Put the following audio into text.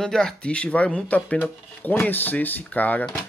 Grande artista e vale muito a pena conhecer esse cara.